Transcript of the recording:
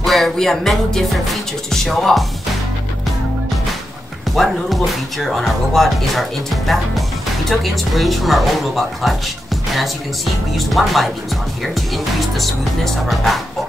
Where we have many different features to show off. One notable feature on our robot is our intake backwall. We took inspiration from our old robot Clutch, and as you can see, we used 1-by beams on here to increase the smoothness of our backwall.